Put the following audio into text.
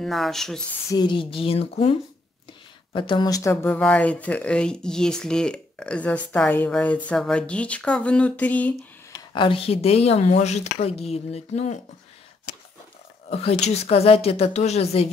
Нашу серединку, потому что бывает, если застаивается водичка внутри, орхидея может погибнуть. Ну, хочу сказать, это тоже зависит.